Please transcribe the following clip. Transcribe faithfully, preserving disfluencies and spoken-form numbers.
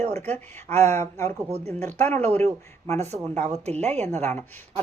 അവർക്ക് അവർക്ക് നിർത്താനുള്ള ഒരു മനസ്സ് ഉണ്ടാവത്തില്ല എന്നതാണ്.